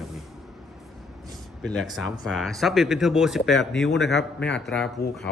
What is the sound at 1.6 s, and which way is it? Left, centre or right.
Speech, centre.